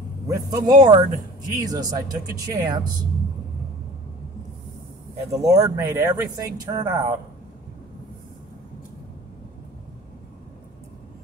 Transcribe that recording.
With the Lord Jesus, I took a chance, and the Lord made everything turn out.